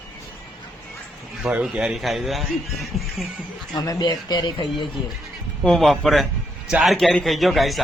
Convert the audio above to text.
ભયું કેરી ખાઈ છે. અમે બે કેરી ખાઈએ છીએ. ઓ બાપરે, ચાર કેરી ખાઈ ગયો ગાઈસ.